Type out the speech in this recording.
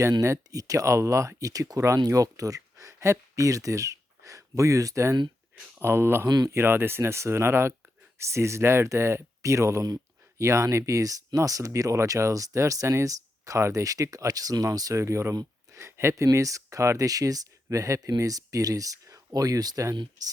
Cennet, iki Allah, iki Kur'an yoktur. Hep birdir. Bu yüzden Allah'ın iradesine sığınarak sizler de bir olun. Yani biz nasıl bir olacağız derseniz kardeşlik açısından söylüyorum. Hepimiz kardeşiz ve hepimiz biriz. O yüzden.